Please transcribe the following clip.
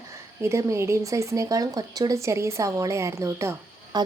ഇത് മീഡിയം സൈസിനേക്കാളും കുറച്ചുകൂടെ ചെറിയ സവോളയായിരുന്നു കേട്ടോ.